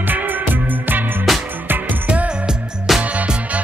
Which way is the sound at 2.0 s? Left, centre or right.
Right.